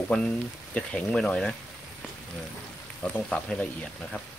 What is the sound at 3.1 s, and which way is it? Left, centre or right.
Speech, centre.